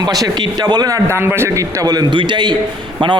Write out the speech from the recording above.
পাশের কিটটা বলেন আর ডান পাশের কিটটা বলেন, দুইটাই মানে।